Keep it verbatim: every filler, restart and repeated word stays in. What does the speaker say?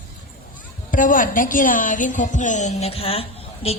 ประวัตินักกีฬาวิ่งคบเพลิงนะคะเด็ก